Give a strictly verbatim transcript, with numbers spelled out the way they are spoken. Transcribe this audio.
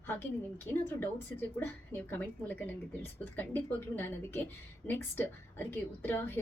ಹಾಗೆ ನಿಮ್ಗೆ ಏನಾದರೂ ಡೌಟ್ಸ್ ಇದ್ದರೆ ಕೂಡ ನೀವು ಕಮೆಂಟ್ ಮೂಲಕ ನನಗೆ ತಿಳಿಸ್ಬೋದು. ಖಂಡಿತವಾಗ್ಲೂ ನಾನು ಅದಕ್ಕೆ ನೆಕ್ಸ್ಟ್ ಅದಕ್ಕೆ ಉತ್ತರ.